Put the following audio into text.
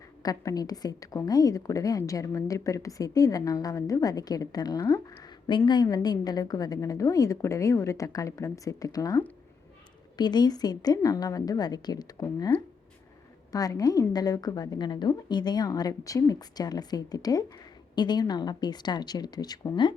Cut பண்ணிவிட்டு சேர்த்துக்கோங்க. இது கூடவே 5-6 முந்திரி பருப்பு சேர்த்து இதை நல்லா வந்து வதக்கி எடுத்துடலாம். வெங்காயம் வந்து இந்த அளவுக்கு வதங்கினதும் இது கூடவே ஒரு தக்காளி பழம் சேர்த்துக்கலாம். இப்போ இதையும் சேர்த்து நல்லா வந்து வதக்கி எடுத்துக்கோங்க. பாருங்கள், இந்த அளவுக்கு வதங்கினதும் இதையும் ஆற வச்சு மிக்ஸ் ஜாரில் சேர்த்துட்டு இதையும் நல்லா பேஸ்ட்டாக அரைச்சி எடுத்து வச்சுக்கோங்க.